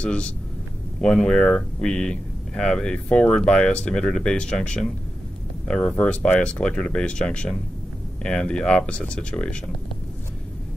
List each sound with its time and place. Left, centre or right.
0.0 s speech: centre